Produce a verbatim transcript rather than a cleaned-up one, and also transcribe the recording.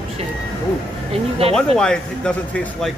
Shake. Ooh. No And you got wonder why it doesn't taste like.